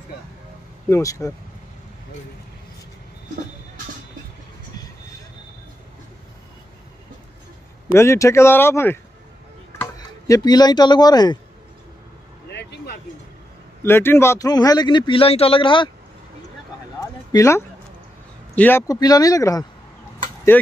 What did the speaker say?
नमस्कार भैया जी, ठेकेदार आप हैं? ये पीला ईंटा लगवा रहे हैं? लेटरिन बाथरूम है, लेकिन ये पीला ईंटा लग रहा है। पीला? ये आपको पीला नहीं लग रहा? एक।